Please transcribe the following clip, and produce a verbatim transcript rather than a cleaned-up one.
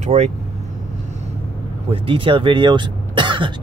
With detailed videos.